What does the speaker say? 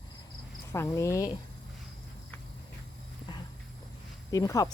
ฝั่งนี้ ริมขอบ